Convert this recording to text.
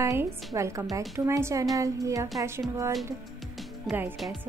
Guys, welcome back to my channel Hiya Fashion World. Guys, कैसे